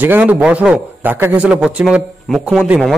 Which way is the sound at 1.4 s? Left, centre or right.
Centre.